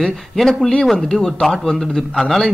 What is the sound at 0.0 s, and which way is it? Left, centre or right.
A man's voice, centre.